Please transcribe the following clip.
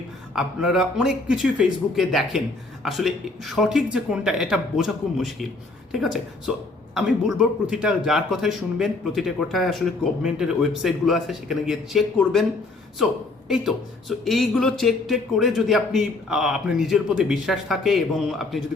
আপনারা অনেক কিছুই ফেসবুকে দেখেন, আসলে সঠিক যে কোনটা এটা বোঝা খুব মুশকিল, ঠিক আছে? সো আমি বলবো প্রতিটা যার কথাই শুনবেন, প্রতিটা কথায় আসলে গভর্নমেন্টের ওয়েবসাইটগুলো আছে, সেখানে গিয়ে চেক করবেন। সো এই তো, সো এইগুলো চেক টেক করে যদি আপনি আপনার নিজের প্রতি বিশ্বাস থাকে এবং আপনি যদি